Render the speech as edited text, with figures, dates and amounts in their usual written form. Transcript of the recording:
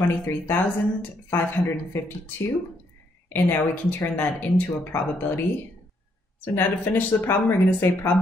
23,552. And now we can turn that into a probability. So now to finish the problem, we're going to say prob.